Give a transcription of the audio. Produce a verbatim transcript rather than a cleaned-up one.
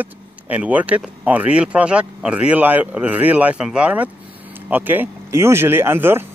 And work it on real project, on real life, real life environment, okay? Usually under.